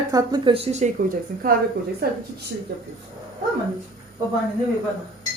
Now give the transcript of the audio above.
Tatlı kaşığı şey koyacaksın, kahve koyacaksın. Sadece iki kişilik yapıyorsun. Tamam mı anneciğim? Babaannene ve bana.